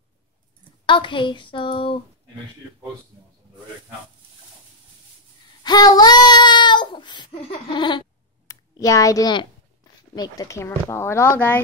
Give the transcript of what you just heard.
Okay, so... Hey, make sure you're posting those on the right account. Hello! Yeah, I didn't make the camera fall at all, guys.